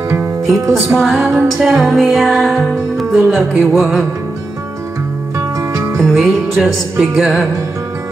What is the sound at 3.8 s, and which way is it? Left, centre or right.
Music, centre.